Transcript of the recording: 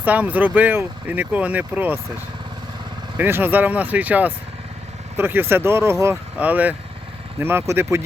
Сам зробив і нікого не просиш. Звісно, зараз в наш час трохи все дорого, але нема куди подітися.